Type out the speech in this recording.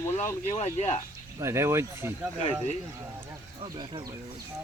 બોલાવો કેવા જ્યાં? બધા હોય જ છે. કઈ છે?